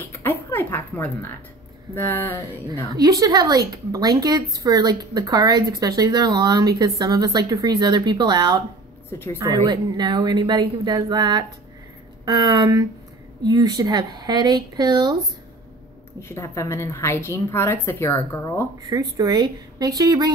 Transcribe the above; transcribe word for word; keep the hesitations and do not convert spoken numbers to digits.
I thought I packed more than that. The, no. You should have like blankets for like the car rides, especially if they're long, because some of us like to freeze other people out. It's a true story. I wouldn't know anybody who does that. Um, you should have headache pills. You should have feminine hygiene products if you're a girl. True story. Make sure you bring